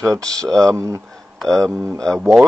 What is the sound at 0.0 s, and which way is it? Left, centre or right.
Speech, right.